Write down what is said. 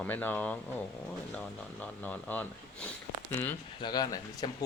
แม่น้อง โอ้ยนอนนอนนอนนอนอ้อน แล้วก็ไหนมีแชมพู